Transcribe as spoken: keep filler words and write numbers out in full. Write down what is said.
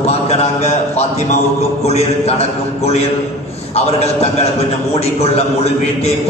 பார்க்கறாங்க, பாத்திமாவுக்கும் குளிர், தனக்கும் குளிர். அவர்கள் தங்களை கொஞ்சம் மூடிக்கொள்ள முழு வீட்டையும்.